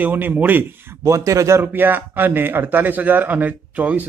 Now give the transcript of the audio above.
તેઓની મૂડી 72,000 રૂપિયા અને 48,000 અને 24.